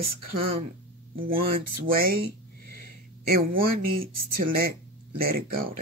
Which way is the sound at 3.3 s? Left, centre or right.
Right.